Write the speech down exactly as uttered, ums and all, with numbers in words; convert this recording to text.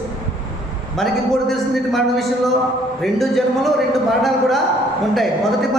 మనకి ఇంకోటి తెలిసింది ఏంటి మరణ విషయంలో? రెండు జన్మలు, రెండు మరణాలు కూడా ఉంటాయి. మొదటి.